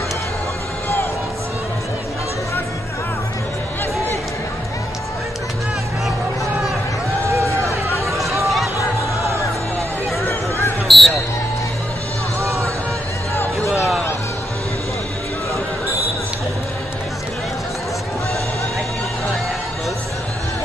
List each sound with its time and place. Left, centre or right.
7.3 s run: right
10.9 s basketball bounce: centre
12.4 s music: right
13.7 s a sound: centre